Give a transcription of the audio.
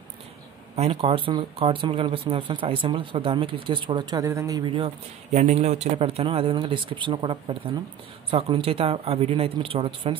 పైన card symbol కనిపిస్తుంది కదా friends, I symbol. So దాని మీద క్లిక్ చేసి చూడొచ్చు. అదేవిధంగా ఈ వీడియో ఎండింగ్లో వచ్చేలా పెడతాను, అదేవిధంగా డిస్క్రిప్షన్లో కూడా పెడతాను. సో అక్కడ నుంచి అయితే ఆ వీడియోని అయితే మీరు చూడొచ్చు ఫ్రెండ్స్.